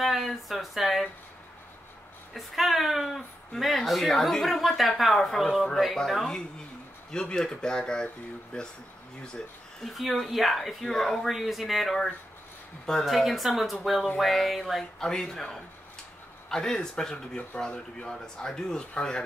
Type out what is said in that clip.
Says or said, it's kind of, man, sure, who wouldn't want that power for a little bit, you know? You'll be like a bad guy if you misuse it. If you were overusing it or taking someone's will away, like, I mean, you know. I didn't expect him to be a brother, to be honest. I knew it was probably had